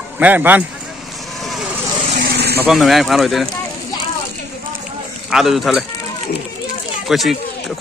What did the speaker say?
ꯃꯌꯥꯡ ꯏꯝꯐꯥꯜ ꯃꯐꯝꯅ ꯃꯌꯥꯡ ꯏꯝꯐꯥꯜ ꯑꯣꯏꯗꯣꯏꯅꯦ꯫ ꯑꯥꯗꯁꯨ ꯊꯠꯂꯦ꯫ ꯑꯩꯈꯣꯏ ꯁꯤ।